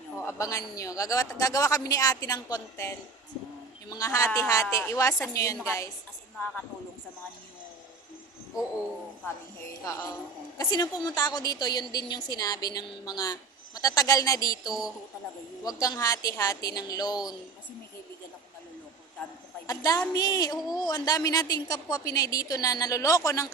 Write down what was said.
O, abangan nyo. Gagawa kami ni ate ng content. Yung mga hati-hati. Iwasan nyo yun, guys. As in makakatulong sa mga new coming here. Oo. Kasi nung pumunta ako dito, yun din yung sinabi ng mga matatagal na dito. Ito talaga yun. Huwag kang hati-hati ng loan. Kasi may kaibigan ako naloloko. Dami kong kaibigan. Ang dami, oo, ang dami nating kapwa Pinay dito na naloloko ng